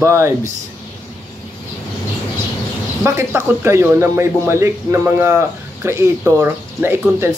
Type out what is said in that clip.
Vibes. Bakit takot kayo na may bumalik na mga creator na i-content?